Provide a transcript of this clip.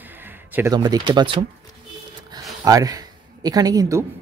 সেটা তোমরা দেখতে পাচ্ছ। আর এখানে কিন্তু